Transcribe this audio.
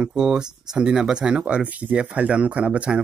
Ko sandinaba changenok aro PDF file download ka·naba changenok.